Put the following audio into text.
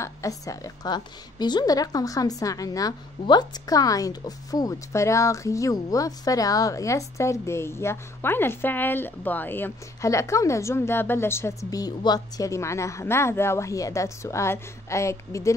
السابقة. بجملة رقم 5 عنا what kind of food فراغ you فراغ yesterday، وعنا الفعل buy. هلا كون الجملة بلشت ب what يلي معناها ماذا، وهي أداة سؤال بدل.